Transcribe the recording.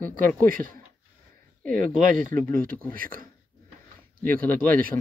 Каркочет. Я ее гладить люблю, эту курочку. Ее когда гладишь, она